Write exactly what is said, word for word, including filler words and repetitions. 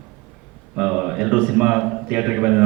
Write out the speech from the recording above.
ಎಲ್ಲರೂ ಸಿನಿಮಾ ಥಿಯೇಟ್ರಿಗೆ ಬಂದು.